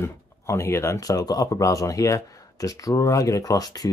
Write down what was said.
On here then, so I've got Opera browser on here, just drag it across to